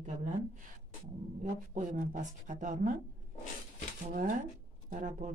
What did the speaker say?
Bilan yopib qo'yaman pastki qatorni va.